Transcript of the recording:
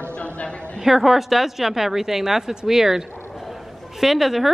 Her horse does jump everything. That's what's weird. Finn doesn't, her